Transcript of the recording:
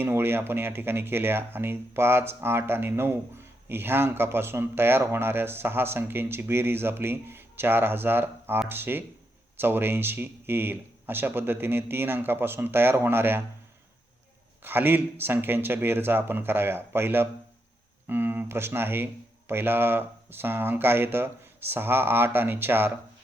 ओळी आपण या ठिकाणी केल्या आणि 5, 8 आणि 9 ह्या अंकापासून तयार होणाऱ्या सहा संख्येची बेरीज आपली 4884 येईल. अशा पद्धतीने तीन अंकापासून तयार होणाऱ्या खालील संख्यांच्या बेरजा आपण कराव्या. पहिला प्रश्न आहे, पहिला अंक आहे तर 6, 8 आणि 4.